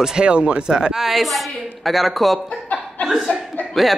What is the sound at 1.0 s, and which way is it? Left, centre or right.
A woman's voice, centre.